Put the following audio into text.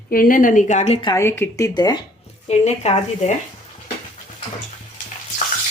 ಎಣ್ಣೆ ನಾನು ಈಗಾಗಲೇ ಕಾಯಕ್ಕಿಟ್ಟಿದ್ದೆ, ಎಣ್ಣೆ ಕಾದಿದೆ.